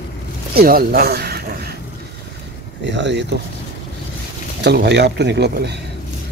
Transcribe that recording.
या अल्लाह यार ये तो, चलो भाई आप तो निकलो पहले।